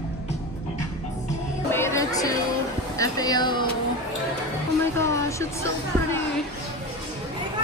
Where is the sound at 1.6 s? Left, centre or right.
Centre.